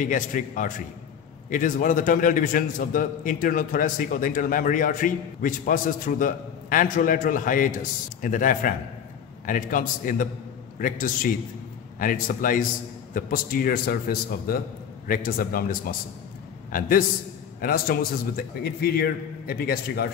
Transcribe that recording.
Epigastric artery. It is one of the terminal divisions of the internal thoracic or the internal mammary artery, which passes through the anterolateral hiatus in the diaphragm, and it comes in the rectus sheath, and it supplies the posterior surface of the rectus abdominis muscle. And this anastomosis with the inferior epigastric artery.